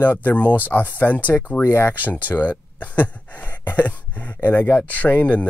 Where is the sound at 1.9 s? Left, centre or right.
Left.